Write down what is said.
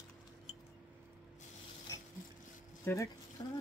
Direkt.